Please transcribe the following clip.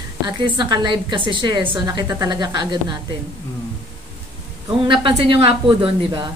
At least naka-live kasi siya eh, so nakita talaga kaagad natin. Kung napansin nyo nga po doon, di ba?